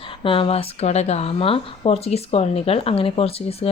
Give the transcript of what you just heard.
Vasco da Gama, Portuguese കോളനികൾ, അങ്ങനെ പോർച്ചുഗീസുകാർ.